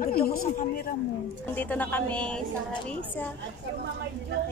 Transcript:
Ganda ko sa camera mo. Nandito na kami sa Harissa.